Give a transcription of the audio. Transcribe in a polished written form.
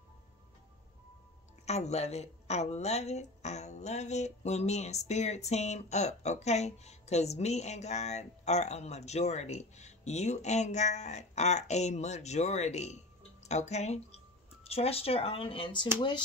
I love it. I love it. I love it when me and spirit team up, okay? Because me and God are a majority. You and God are a majority, okay? Trust your own intuition.